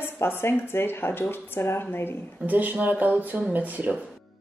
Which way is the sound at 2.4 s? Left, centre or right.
Right.